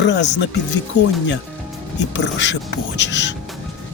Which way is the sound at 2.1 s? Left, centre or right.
Left.